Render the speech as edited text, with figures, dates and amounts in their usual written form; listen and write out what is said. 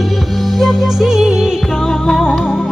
一次舊夢。